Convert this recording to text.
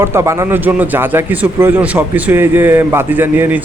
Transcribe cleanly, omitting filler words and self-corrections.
ভর্তা বানানোর জন্য যা যা কিছু প্রয়োজন সব কিছু এই যে বাতিজা নিয়ে নিচ্ছে।